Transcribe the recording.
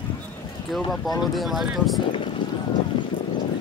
কেউ বা পলো দিয়ে মাছ ধরছে।